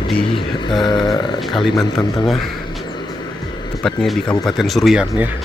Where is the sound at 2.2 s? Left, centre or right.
Centre.